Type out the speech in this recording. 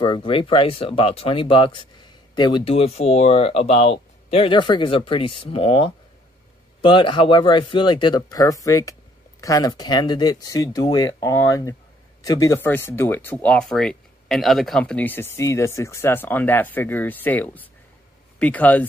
For a great price, about 20 bucks. They would do it for about, their figures are pretty small. But however, I feel like they're the perfect kind of candidate to do it on, to be the first to do it, to offer it, and other companies to see the success on that figure sales. Because